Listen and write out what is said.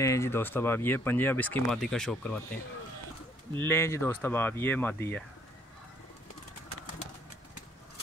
जी दोस्तों अब आप ये पंजे, अब इसकी मादी का शौक करवाते हैं। लें जी दोस्तों अब आप ये मादी है।